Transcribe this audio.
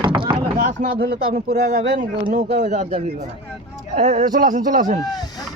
নাহলে গাছ না ধরলে তো আপনি পড়ে যাবেন, নৌকা যাওয়ার যাবি না। চলে আসেন, চলে আসেন।